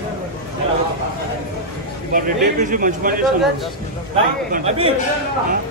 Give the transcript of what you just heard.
Red APC మంచి పని చేస్తాం.